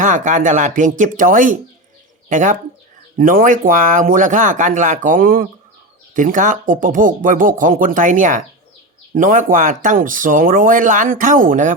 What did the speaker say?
ค่าการตลาดเพียงจิ๊บจ้อย นะครับ น้อยกว่ามูลค่าการตลาดของ สินค้าอุปโภคบริโภคของคนไทยเนี่ย น้อยกว่าตั้ง 200 ล้านเท่านะครับ